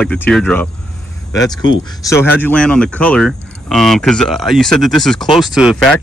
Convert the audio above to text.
Like the teardrop. That's cool. So how'd you land on the color? Because you said that this is close to factory.